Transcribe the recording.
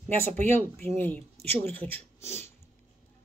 Мясо поел, пельмени. Еще, говорит, хочу.